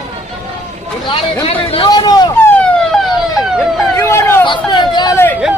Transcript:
ఎంపీడీఓను.